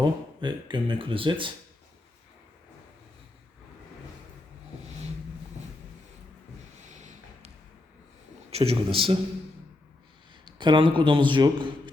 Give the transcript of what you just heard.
Ve gömme klozet. Çocuk odası. Karanlık odamız yok.